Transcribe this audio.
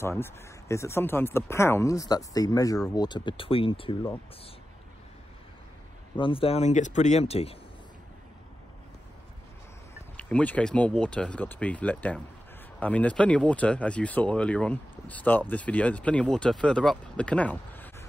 Is that sometimes the pounds, that's the measure of water between two locks, runs down and gets pretty empty. In which case more water has got to be let down. I mean, there's plenty of water, as you saw earlier on at the start of this video, there's plenty of water further up the canal.